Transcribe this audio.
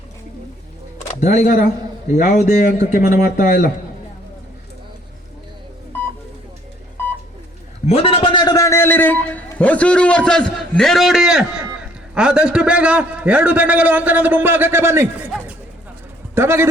ದಾಳಿಗಾರ ಯಾವುದೇ ಅಂಕಕ್ಕೆ ಮನ ಮಾಡ್ತಾ ಇಲ್ಲ. ಮುಂದಿನ ಪಂದ್ಯಾಟದ ಅಣಿಯಲ್ಲಿರಿ ಹೊಸೂರು ವರ್ಸಸ್ ನೇರೋಡಿಯೇ. ಆದಷ್ಟು ಬೇಗ ಎರಡು ತಂಡಗಳು ಅಂಕಣದ ಮುಂಭಾಗಕ್ಕೆ ಬನ್ನಿ. ತಮಗಿದು.